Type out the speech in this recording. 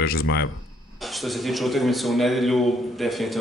Mreže Zmajeva. Što se tiče utakmice u nedelju, definitivno.